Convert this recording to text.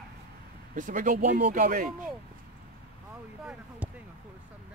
So we got one more go each. Oh, you're doing the whole thing. I thought it was sudden.